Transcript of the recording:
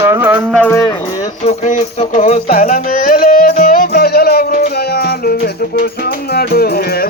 ఉన్నవి. యేసుక్రీస్తుకు స్థలమే లేదు, ప్రజల హృదయాలు వెతుకుతున్నాడు.